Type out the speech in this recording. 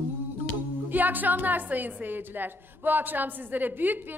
İyi akşamlar sayın seyirciler. Bu akşam sizlere büyük bir